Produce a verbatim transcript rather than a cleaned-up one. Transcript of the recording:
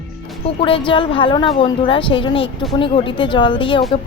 পুকুরের জল ভালো না বন্ধুরা, সেই জন্য একটুকুনি ঘটিতে জল দিয়ে ওকে।